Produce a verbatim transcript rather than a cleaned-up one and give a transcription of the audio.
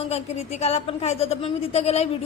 कारण की रितिकाला पण खायचं होतं, पण मी तिथं गेला व्हिडिओ.